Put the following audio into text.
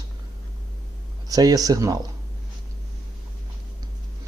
Це є сигнал.